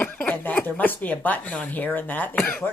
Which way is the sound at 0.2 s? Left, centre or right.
Left.